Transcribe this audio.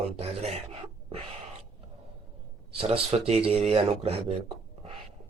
ಅಂತಾದರೆ ಸರಸ್ವತಿ ದೇವಿಯ ಅನುಗ್ರಹ ಬೇಕು.